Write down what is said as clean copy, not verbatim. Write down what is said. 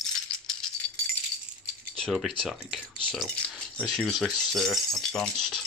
Tobii Tech. So let's use this advanced